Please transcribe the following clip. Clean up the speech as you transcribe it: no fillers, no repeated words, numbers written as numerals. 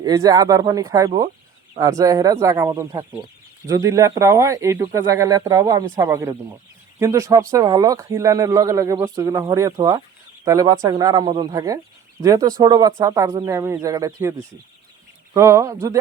এই যে আদার পানি খাইবো আর যা হেরা জায়গা মতন থাকবো। যদি লেতরা হয় এইটুকু জায়গা লেতরা হবো, আমি সাফা করে দেবো। কিন্তু সবচেয়ে ভালো খিলানের লগে লগে বস্তুগুলো হরিয়ে থোয়া, তাহলে বাচ্চাগুলো আরাম মতন থাকে। যেহেতু ছোটো বাচ্চা তার জন্য আমি এই জায়গাটা থুয়ে দিছি। তো যদি